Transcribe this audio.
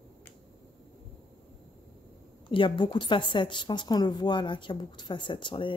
Il y a beaucoup de facettes. Je pense qu'on le voit là, qu'il y a beaucoup de facettes sur les.